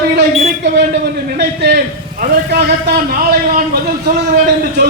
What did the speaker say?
இருக்க வேண்டும் என்று நினைத்தேன். அதற்காகத்தான் நாளை நான் பதில் சொல்லுகிறேன் என்று.